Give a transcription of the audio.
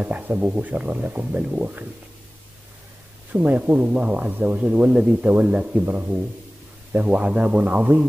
تحسبوه شرا لكم بل هو خير. ثم يقول الله عز وجل: والذي تولى كبره له عذاب عظيم.